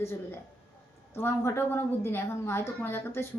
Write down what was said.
চলে যায়। তোমার ঘটেও কোনো বুদ্ধি নেই। এখন হয়তো কোনো জায়গাতে।